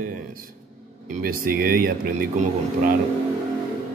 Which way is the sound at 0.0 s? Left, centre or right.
Right.